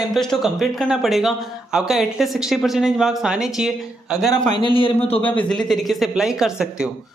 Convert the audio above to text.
10+2 complete करना पड़ेगा। आपका at least 60% marks आने चाहिए। अगर आप फाइनल ईयर में हो तो भी आप इजीली तरीके से अप्लाई कर सकते हो।